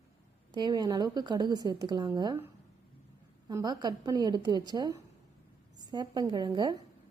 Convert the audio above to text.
தேவையான அளவுக்கு கடுகு சேர்த்துக்கலாங்க. நம்ம கட் பண்ணி எடுத்து வச்ச சேப்பங்கிழங்கை.